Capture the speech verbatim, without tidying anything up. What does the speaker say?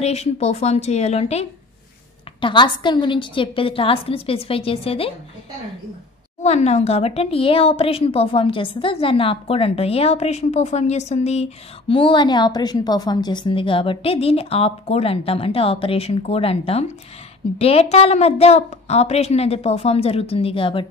Operation perform చేయాలంటే task గురించి చెప్పేది, టాస్క్ని స్పెసిఫై చేసేది అన్నాం కాబట్టి, అంటే ఏ ఆపరేషన్ పర్ఫామ్ చేస్తుందో దాన్ని ఆప్ కోడ్ అంటాం. ఏ ఆపరేషన్ పర్ఫామ్ చేస్తుంది? మూవ్ అనే ఆపరేషన్ పర్ఫామ్ చేస్తుంది కాబట్టి దీన్ని ఆప్ కోడ్ అంటాం, అంటే ఆపరేషన్ కోడ్ అంటాం. డేటాల మధ్య ఆపరేషన్ అనేది పర్ఫామ్ జరుగుతుంది కాబట్టి.